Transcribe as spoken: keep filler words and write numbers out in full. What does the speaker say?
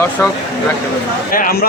দর্শক রাখতে পারেন। হ্যাঁ, আমরা।